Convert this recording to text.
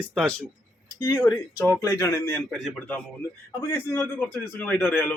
Pistachio ഈ ഒരു chocolate ആണ് ഇന്ന് ഞാൻ പരിചയപ്പെടുത്താൻ പോകുന്നത്. അപ്പോൾ ഗൈസ്, നിങ്ങൾക്ക് കുറച്ച് ദിവസങ്ങളായിട്ട് അറിയാലോ,